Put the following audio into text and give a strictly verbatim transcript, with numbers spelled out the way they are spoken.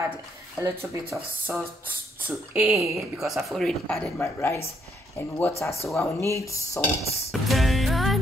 Add a little bit of salt to it because I've already added my rice and water, so I'll need salt.